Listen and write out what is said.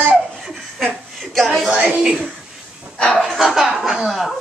Got his leg.